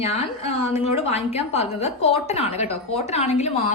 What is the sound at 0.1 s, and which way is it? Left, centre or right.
A woman's voice, centre.